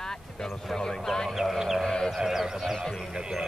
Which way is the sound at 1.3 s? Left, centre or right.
Centre.